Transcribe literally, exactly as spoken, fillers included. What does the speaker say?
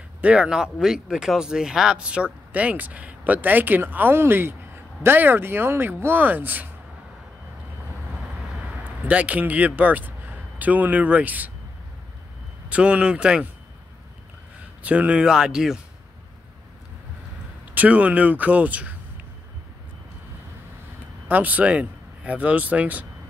They are not weak because they have certain things, but they can only, they are the only ones that can give birth to a new race, to a new thing, to a new ideal, to a new culture. I'm saying, have those things.